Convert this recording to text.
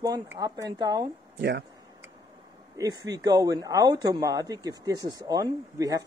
One up and down. Yeah. If we go in automatic, if this is on, we have